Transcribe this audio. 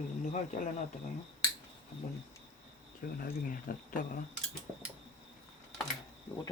넉넉하게 잘라놨다가요. 한번 제가 나중에 놔뒀다가 요것도.